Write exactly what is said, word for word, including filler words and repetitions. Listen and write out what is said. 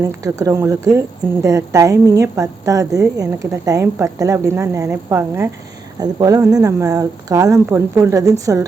பண்ணிக்கிட்டு இருக்கிறவங்களுக்கு இந்த டைமிங்கே பத்தாது. எனக்கு இந்த டைம் பத்தலை அப்படின்னு தான் நினைப்பாங்க. அதுபோல் வந்து நம்ம காலம் பொன் போன்றதுன்னு சொல்கிற.